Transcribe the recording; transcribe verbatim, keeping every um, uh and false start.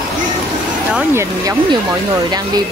Đó, nhìn giống như mọi người đang đi.